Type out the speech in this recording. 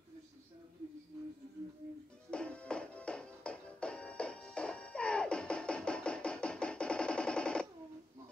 Finish the centerpieces and rearrange the seating chart.